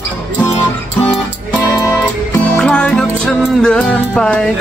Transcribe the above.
คล้ายกับฉันเดินไป